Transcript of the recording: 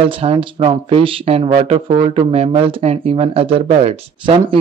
Hunts from fish and waterfowl to mammals and even other birds. Some